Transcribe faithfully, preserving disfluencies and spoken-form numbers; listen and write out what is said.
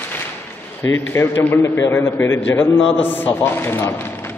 ഈ കേവ് ടെമ്പിളിന് പറയുന്ന പേര് ജഗന്നാഥ സഭ എന്നാണ്.